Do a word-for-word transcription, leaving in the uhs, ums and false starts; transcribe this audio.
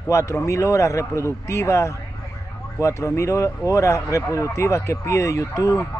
cuatro mil horas reproductivas, cuatro mil horas reproductivas que pide YouTube.